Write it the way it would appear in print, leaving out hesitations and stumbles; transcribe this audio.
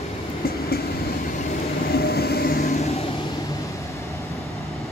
(no speech)